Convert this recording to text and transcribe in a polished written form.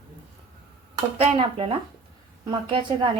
फक्त आहे ना आपल्याला मक्याचे दाणे.